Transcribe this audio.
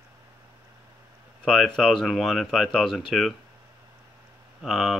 5001 and 5002.